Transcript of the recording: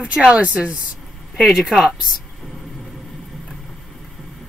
Of Chalices, Page of Cups.